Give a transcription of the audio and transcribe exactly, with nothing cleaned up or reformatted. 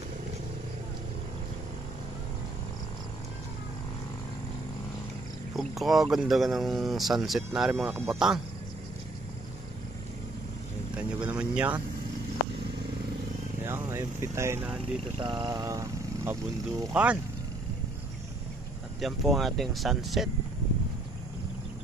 Pagkaganda ka ng sunset na rin mga kabatang. Kita nyo ba naman yan? Ayan, ngayon pitay na dito sa kabundukan. At yan po ang ating sunset.